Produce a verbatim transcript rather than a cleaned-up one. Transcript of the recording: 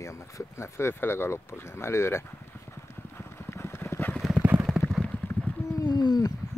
Meg föl, ne fölfele galoppozni, hanem előre. Hmm.